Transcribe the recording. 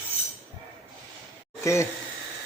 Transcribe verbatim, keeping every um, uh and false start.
Okay.